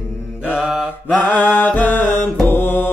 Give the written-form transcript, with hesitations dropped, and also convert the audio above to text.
Kinder waren.